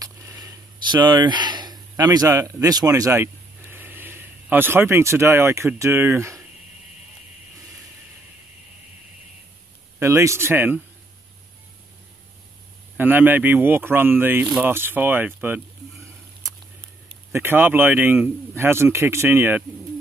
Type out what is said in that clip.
So that means this one is 8. I was hoping today I could do at least 10, and then maybe walk run the last 5, but the carb loading hasn't kicked in yet.